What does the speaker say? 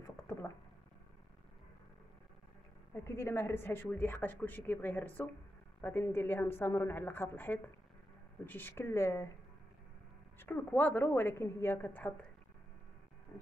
فوق الطبلة. أكيد الا ما هرسهاش ولدي حقاش كلشي كيبغي يهرسو، غادي ندير ليها مسامر ونعلقها في الحيط وتجي شكل كوادرو، ولكن هي كتحط.